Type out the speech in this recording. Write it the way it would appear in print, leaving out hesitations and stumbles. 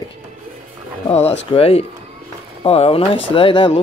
Oh, that's great. Oh, how nice are they? They're lovely.